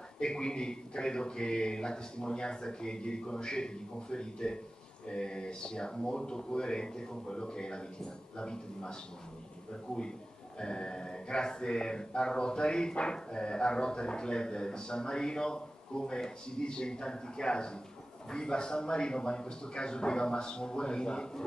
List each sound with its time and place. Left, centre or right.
0.2 s speech: left